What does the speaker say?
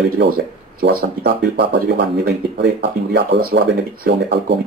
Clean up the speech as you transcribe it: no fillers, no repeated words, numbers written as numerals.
Religiose. Sua Santità il Papa Giovanni XXIII ha inviato la sua benedizione al Comitato.